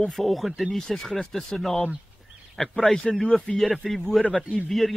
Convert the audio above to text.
Vanoggend in Jesus Christus se naam. Ek prys en loof die Here vir die woorde wat U weer